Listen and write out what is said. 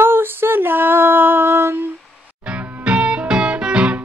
Salam.